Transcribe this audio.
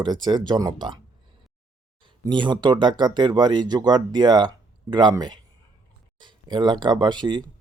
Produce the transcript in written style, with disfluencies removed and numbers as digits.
করেছে জনতা। নিহত ডাকাতের বাড়ি জোগাড়দিয়া গ্রামে। এলাকাবাসী।